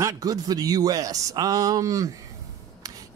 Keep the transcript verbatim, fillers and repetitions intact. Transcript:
Not good for the U S. Um...